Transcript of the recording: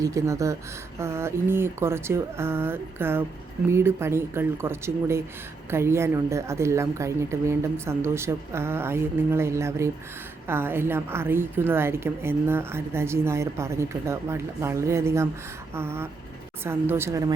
ഇരിക്കുന്നത്. ഇനി കുറച്ച് വീട് പണികൾ കുറച്ചും കൂടെ കഴിയാനുണ്ട്. അതെല്ലാം കഴിഞ്ഞിട്ട് വീണ്ടും സന്തോഷം ആയി നിങ്ങളെല്ലാവരെയും എല്ലാം അറിയിക്കുന്നതായിരിക്കും എന്ന് ഹരിത ജി നായർ പറഞ്ഞിട്ടുണ്ട്. വളരെയധികം സന്തോഷകരമായ.